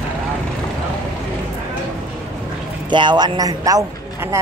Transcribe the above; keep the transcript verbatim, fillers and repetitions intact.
Chào anh đâu? Anh.